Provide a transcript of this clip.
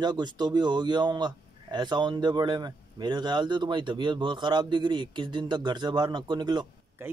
कुछ तो भी हो गया होगा, ऐसा औंधे पड़े में। मेरे ख्याल से तुम्हारी तबीयत बहुत ख़राब दिख रही, 21 दिन तक घर से बाहर नको निकलो। कई।